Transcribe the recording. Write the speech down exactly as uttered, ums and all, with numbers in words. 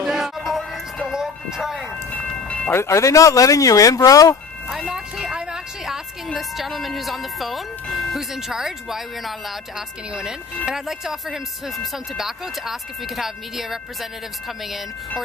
Orders to hold the train. Are, are they not letting you in, bro? I'm actually I'm actually asking this gentleman who's on the phone, who's in charge, why we are not allowed to ask anyone in. And I'd like to offer him some, some tobacco to ask if we could have media representatives coming in or.